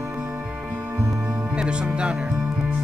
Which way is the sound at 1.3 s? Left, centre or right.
Centre.